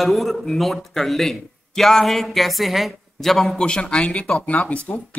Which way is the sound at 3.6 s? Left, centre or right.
Centre.